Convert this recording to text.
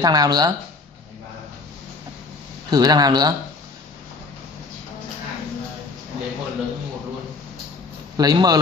Thằng nào nữa? Thử với thằng nào nữa? Lấy m lớn hơn 1 luôn. Lấy m.